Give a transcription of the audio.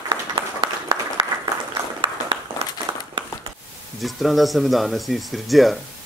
جس طرح دا سنودھان اسیں سرجیا۔